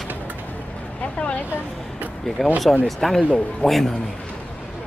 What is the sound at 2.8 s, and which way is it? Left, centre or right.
Speech, centre.